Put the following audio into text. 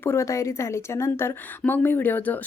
पूर्वतयारी झाल्याच्या नंतर मग मी व्हिडिओ जो.